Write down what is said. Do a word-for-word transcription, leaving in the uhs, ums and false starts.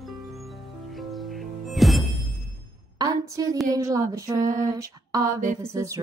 Unto the angel of the church of Ephesus.